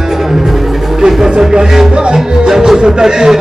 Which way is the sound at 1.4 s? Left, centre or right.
Centre.